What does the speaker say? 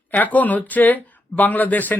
এখন হচ্ছে বাংলাদেশের।